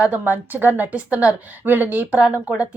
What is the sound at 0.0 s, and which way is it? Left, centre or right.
A woman's voice, right.